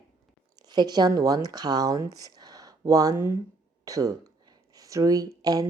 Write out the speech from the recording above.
Section 1 counts 1, 2, 3 and.